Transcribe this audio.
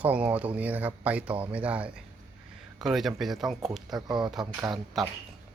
ข้องอตรงนี้นะครับ ไปต่อไม่ได้ ก็เลยจำเป็นจะต้องขุดแล้วก็ทำการตัด